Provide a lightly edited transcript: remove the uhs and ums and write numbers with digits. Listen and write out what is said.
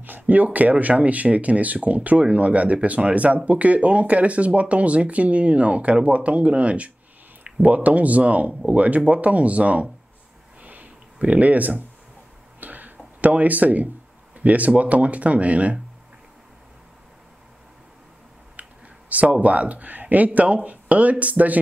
E eu quero já mexer aqui nesse controle, no HD personalizado, porque eu não quero esses botãozinhos pequenininhos, não. Eu quero botão grande. Botãozão. Eu gosto de botãozão. Beleza? Então é isso aí. E esse botão aqui também, né? Salvado. Então, antes da gente